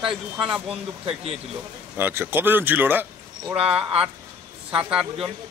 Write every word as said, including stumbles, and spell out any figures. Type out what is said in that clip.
তাই দুখানা বন্দুক ঠেকিয়েছিল। আচ্ছা, কতজন ছিল ওরা? ওরা আট সাত আট জন।